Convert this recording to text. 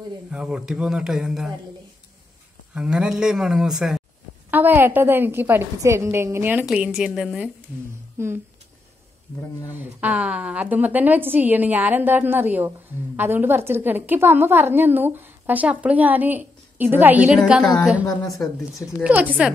ആ പൊട്ടിപ്പോന്നോട്ടെ, അതിനെന്താ? അങ്ങനല്ലേ മണങ്ങൂസേ. അപ്പൊ ഏട്ടത് എനിക്ക് പഠിപ്പിച്ചു തരുന്നുണ്ട് എങ്ങനെയാണ് ക്ലീൻ ചെയ്യേണ്ടതെന്ന്. ആ അതുമ്മ തന്നെ വെച്ച് ചെയ്യണം. ഞാൻ എന്താണെന്നറിയോ, അതുകൊണ്ട് പറിച്ചെടുക്കണം. എനിക്കിപ്പൊ അമ്മ പറഞ്ഞു തന്നു, പക്ഷെ അപ്പോഴും ഞാന് ഇത് കയ്യിലെടുക്കാൻ നോക്കുക. ശ്രദ്ധിച്ചിട്ടില്ല. കുറച്ച്.